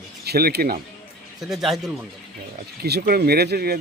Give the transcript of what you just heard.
ছেলের কি নাম? ছেলে জাহিদুল মণ্ডল। আচ্ছা, কিছু করে মেরেছে?